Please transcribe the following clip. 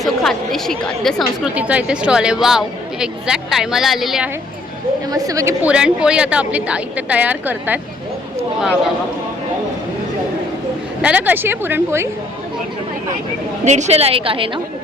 So Khandeshi खाद्य संस्कृतीचा इथे स्टॉल आहे. वाव, एक्झॅक्ट टायमाला आलेले आहे ते. मस्तपैकी पुरणपोळी आता आपली इथे तयार करतायत. वा वा वा. दादा, कशी आहे पुरणपोळी? 150ला एक आहे ना?